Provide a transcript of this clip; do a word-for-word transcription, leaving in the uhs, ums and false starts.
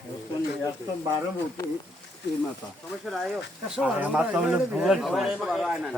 একশো বারো ফুট এই- এই মাথা, আর মাথা হলো বিরাট।